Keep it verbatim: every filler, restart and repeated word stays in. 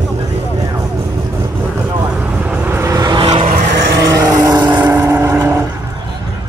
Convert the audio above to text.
Now.